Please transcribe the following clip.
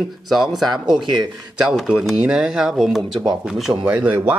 2 3 โอเค เจ้าตัวนี้นะครับผมจะบอกคุณผู้ชมไว้เลยว่า